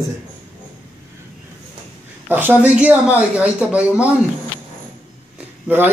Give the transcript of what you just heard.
זה. עכשיו הגיע, מה, ראית ביומן? וראית?